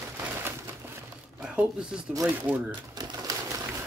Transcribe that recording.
I hope this is the right order.